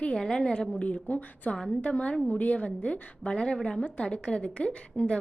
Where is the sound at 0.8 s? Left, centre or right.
Left.